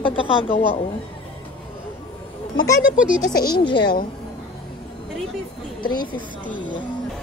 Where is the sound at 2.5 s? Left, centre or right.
Centre.